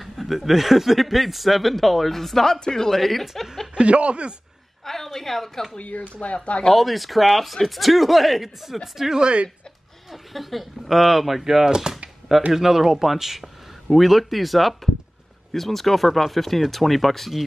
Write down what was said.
They paid $7. It's not too late. Y'all, this. I only have a couple years left. All these crafts. It's too late. It's too late. Oh my gosh. Here's another hole punch. We looked these up. These ones go for about 15 to 20 bucks each.